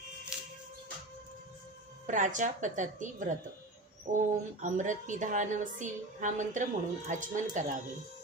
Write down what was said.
प्राजापत्य व्रत. ओम अमृतपिधानमसी हा मंत्र म्हणून आचमन करावे.